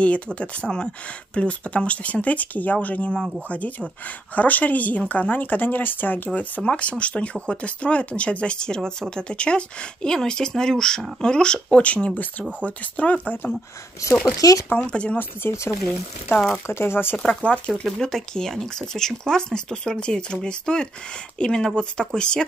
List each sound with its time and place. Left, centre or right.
0.0 s speech: left
6.8 s speech: left
14.8 s speech: left
15.7 s speech: left
17.2 s speech: centre
17.5 s speech: left
17.9 s speech: centre